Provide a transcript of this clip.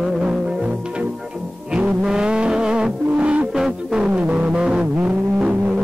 You left me just a memory.